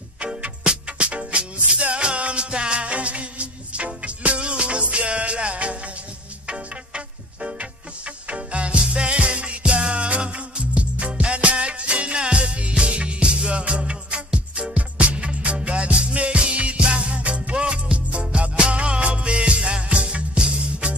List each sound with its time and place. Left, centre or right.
0.2 s music: right
8.3 s music: right